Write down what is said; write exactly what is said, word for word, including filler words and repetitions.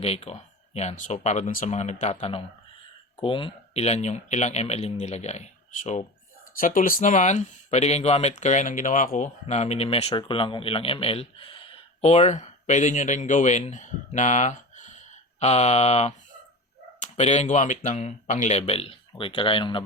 Ko. Yan. So, para dun sa mga nagtatanong kung ilan yung ilang M L yung nilagay. So, sa tools naman, pwede kayong gumamit kagaya ng ginawa ko na mini-measure ko lang kung ilang M L, or pwede nyo rin gawin na uh, pwede kayong gumamit ng pang-level. Okay, kagaya ng